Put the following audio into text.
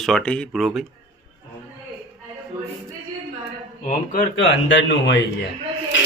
સોટી પૂરો ભાઈ. ઓમ કર કે અંદરનું હોય યાર.